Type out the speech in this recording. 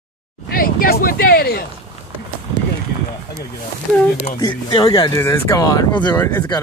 Hey, guess what day it is? You gotta get it out. I gotta get out. Yeah, we gotta do this. Come on, we'll do it. It's gotta.